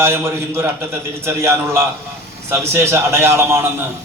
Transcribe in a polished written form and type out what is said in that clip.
ഒരു ഹിന്ദു രാഷ്ട്രത്തെ തിരിച്ചറിയാനുള്ള സവിശേഷ അടയാളമാണെന്ന്.